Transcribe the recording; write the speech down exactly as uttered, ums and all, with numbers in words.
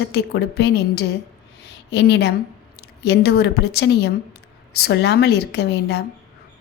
கொடுப்பேன் என்று என்னிடம் எந்த ஒரு பிரச்சனையும் சொல்லாமல் இருக்க வேண்டாம்.